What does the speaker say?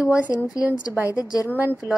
He was influenced by the German